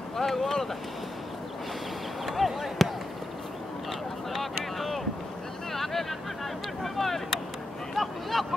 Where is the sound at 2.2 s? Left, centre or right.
Centre.